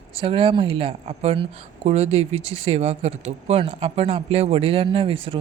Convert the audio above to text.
सगळ्या महिला आपण कुळदेवीची सेवा करतो, पण आपण आपल्या वडिलांना विसरून.